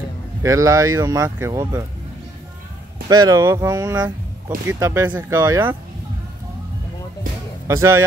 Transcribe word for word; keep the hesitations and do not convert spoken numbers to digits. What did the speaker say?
Él ha ido más que vos, pero, pero vos con unas poquitas veces que vaya. O sea, ya.